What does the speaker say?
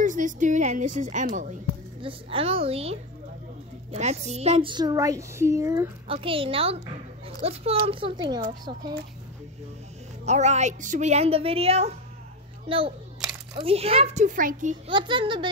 Here's this dude, and this is Emily. This Emily. That's Spencer right here. Okay, now let's put on something else, okay? All right, should we end the video? No. We have to, Frankie. Let's end the video.